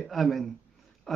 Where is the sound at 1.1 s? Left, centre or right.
Centre.